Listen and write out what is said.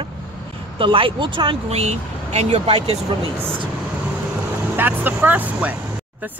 The light will turn green and your bike is released. That's the first way. The